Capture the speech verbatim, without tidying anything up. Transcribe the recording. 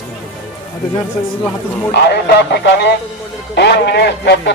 आता घरचं हातच मोड. आहे त्या ठिकाणी दोन मिनिट. स्तब्ध.